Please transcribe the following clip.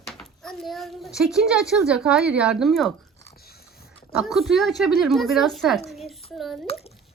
Anne yardım. Çekince açılacak. Hayır, yardım yok. Bak, kutuyu açabilirim. Bu biraz sert. Açabilirsin anne?